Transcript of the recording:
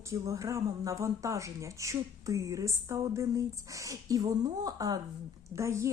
Кілограмам навантаження 400 одиниць, і воно дає.